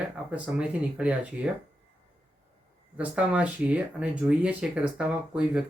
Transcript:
આપણે સમયથી નીકળ્યા છીએ, રસ્તામાં છીએ અને જોઈએ છીએ કે રસ્તામાં કોઈ વ્યક્તિ.